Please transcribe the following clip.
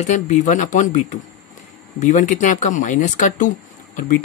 लेते हैं b1 upon b2। b1 कितना है आपका माइनस का 2 और b2।